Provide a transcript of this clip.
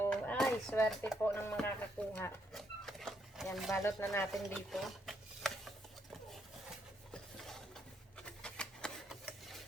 Ay, swerte po ng makakakuha. Yan, balot na natin dito.